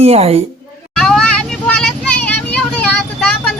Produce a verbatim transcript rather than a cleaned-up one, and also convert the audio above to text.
आहे. अहो, आम्ही बोलत नाही. आम्ही एवढे आता दहा पंधरा.